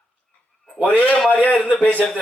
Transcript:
ஒரே மாதிரியா இருந்து பேசுறது.